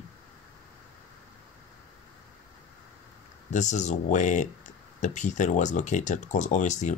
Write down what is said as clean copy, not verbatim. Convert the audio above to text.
This is where the P30 was located, because obviously